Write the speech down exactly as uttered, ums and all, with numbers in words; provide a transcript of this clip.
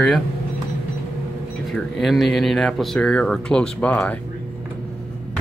Area. If you're in the Indianapolis area or close by.